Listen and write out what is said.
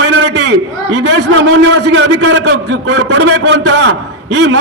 Minority, ಈ ದೇಶದ ಮೂಲ ನಿವಾಸಿಗೆ ಅಧಿಕಾರ ಕೊಡಬೇಕು ಅಂತ ಈ.